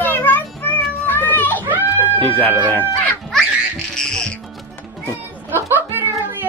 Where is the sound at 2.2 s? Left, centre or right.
Left.